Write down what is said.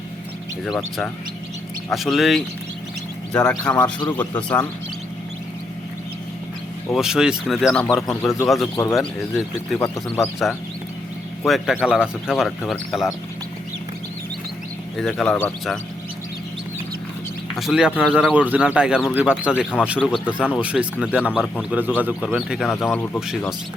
এই যে বাচ্চা। আসলেই যারা খামার শুরু করতে চান অবশ্যই স্ক্রিনে দেওয়া নাম্বার ফোন করে যোগাযোগ করবেন। এই যে দেখতেই পাচ্ছেন বাচ্চা, কয়েকটা কালার আছে, favourite favourite colour. এই যে কালার বাচ্চা। আসলে আপনারা যারা অরিজিনাল টাইগার মুরগির বাচ্চা যে খামার শুরু করতে চান অবশ্যই স্ক্রিনে দেওয়া নাম্বার ফোন করে যোগাযোগ করবেন। ঠিকানা জামালপুর বকশীগঞ্জ।